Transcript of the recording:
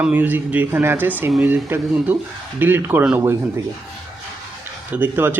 Music যেখানে আছে সেই মিউজিকটাকে কিন্তু ডিলিট করে নেবো এখান থেকে। তো দেখতে পাচ্ছ।